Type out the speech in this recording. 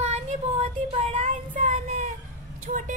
ये बहुत ही बड़ा इंसान है, छोटे।